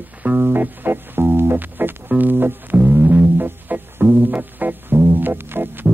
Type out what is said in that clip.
(no speech)